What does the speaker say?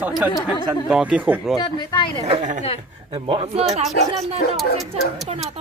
To kinh khủng luôn. Chân với tay này. Này. Giơ tám cái chân ra đọ xem chân con nào to.